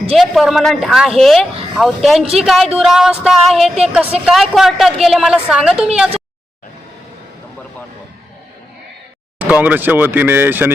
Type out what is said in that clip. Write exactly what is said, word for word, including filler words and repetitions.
जे परमनंट आहे, अहो त्यांची काय दुरावस्था आहे, ते कसे काय कोर्टात गेले, मला सांगा तुम्ही याचं. काँग्रेसच्या वतीने शनी.